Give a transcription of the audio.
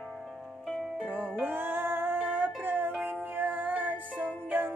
เพราะว่าพระวิญญาณทรงยัง